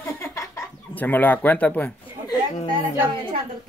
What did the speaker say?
Echémoslo a cuenta, pues. O sea que ustedes le estaban echando el